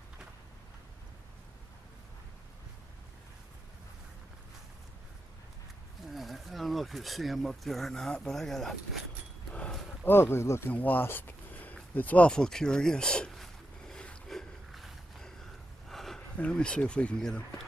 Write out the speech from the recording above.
I don't know if you see him up there or not, but I got a ugly looking wasp. It's awful curious. Let me see if we can get him.